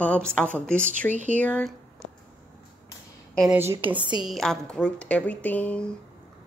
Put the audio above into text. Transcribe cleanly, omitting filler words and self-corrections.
Bulbs off of this tree here. And as you can see, I've grouped everything.